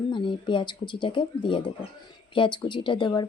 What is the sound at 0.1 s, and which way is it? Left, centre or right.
Speech, centre.